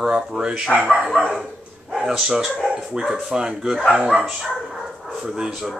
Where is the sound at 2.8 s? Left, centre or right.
Centre.